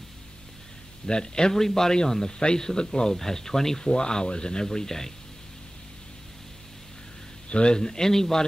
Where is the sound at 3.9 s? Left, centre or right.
Left.